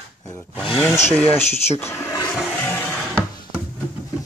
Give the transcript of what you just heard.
Этот поменьше ящичек.